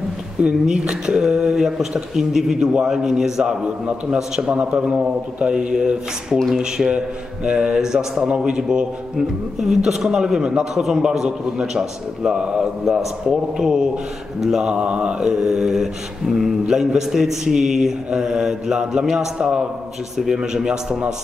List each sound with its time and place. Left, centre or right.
0.4 s a man's voice: centre
14.7 s a man's voice: right